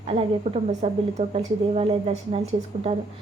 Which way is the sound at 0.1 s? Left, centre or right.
Right.